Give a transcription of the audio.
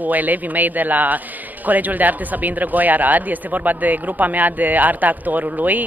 Elevii mei de la Colegiul de Arte Sabin Drăgoi Arad. Este vorba de grupa mea de arta actorului.